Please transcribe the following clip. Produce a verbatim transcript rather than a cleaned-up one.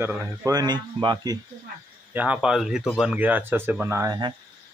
कर रहे हैं, कोई नहीं। बाकी यहाँ पास भी तो बन गया, अच्छा से बनाए हैं।